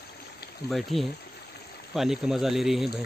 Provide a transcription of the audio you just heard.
बैठी हैं, पानी का मज़ा ले रही हैं।